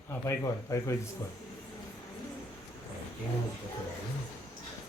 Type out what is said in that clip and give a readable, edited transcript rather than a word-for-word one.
పైకి పోయి తీసుకో.